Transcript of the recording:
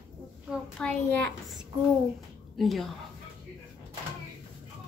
Go play at school. Yeah.